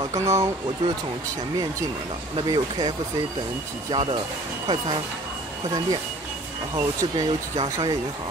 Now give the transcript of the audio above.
刚刚我就是从前面进门的，那边有 KFC 等几家的快餐店，然后这边有几家商业银行。